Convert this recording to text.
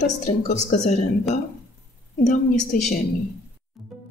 Strękowska-Zaremba, Do mnie z tej ziemi.